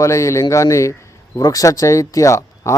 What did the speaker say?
ఈ లింగాన్ని వృక్ష చైత్య.